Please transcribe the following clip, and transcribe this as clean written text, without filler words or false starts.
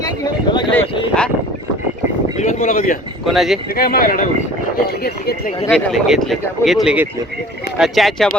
हा? कोणाचे? घेतले घेतले घेतले घेतले. अच्छा.